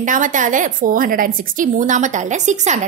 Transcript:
രണ്ടാമത്തെ ആളുടെ 460, മൂന്നാമത്തെ ആളുടെ 600.